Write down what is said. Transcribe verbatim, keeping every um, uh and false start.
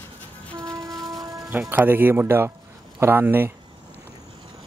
रखा देखिए मुड्डा फरहान ने।